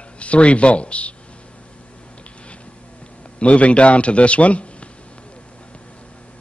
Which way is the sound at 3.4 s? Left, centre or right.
Left.